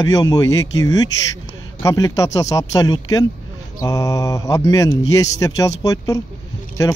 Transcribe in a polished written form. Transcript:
Объему 2,3, комплектациясы абсолют экен. Обмен есть деп жазып коюптур.